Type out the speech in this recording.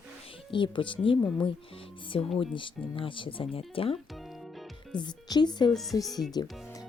І почнімо ми сьогоднішнє наше заняття з чисел сусідів.